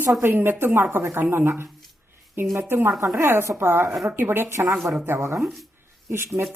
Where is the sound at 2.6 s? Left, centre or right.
Right.